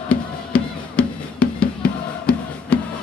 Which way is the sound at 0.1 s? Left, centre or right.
Centre.